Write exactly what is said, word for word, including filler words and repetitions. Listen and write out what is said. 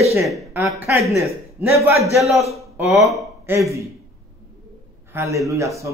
Patience and kindness, never jealous or envy. Hallelujah.